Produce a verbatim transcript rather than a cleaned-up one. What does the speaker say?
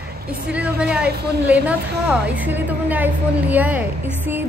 इसीलिए तो मैंने आईफोन लेना था, इसीलिए तो मैंने आईफोन लिया है इसी।